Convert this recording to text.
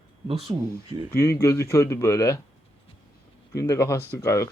Nasıl bu ki? Birinin gözü kördü böyle. Birinin de kafası